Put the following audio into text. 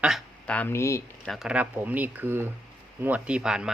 อ่ะตามนี้นะครับผมนี่คืองวดที่ผ่านมา